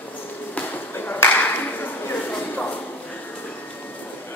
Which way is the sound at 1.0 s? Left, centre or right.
Left.